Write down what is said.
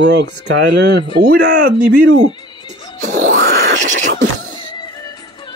Rock Skyler. ¡Uy, Nibiru!